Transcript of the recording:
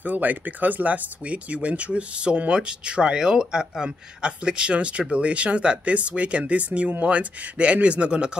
Feel like because last week you went through so much trial, afflictions, tribulations, that this week and this new month, the enemy is not going to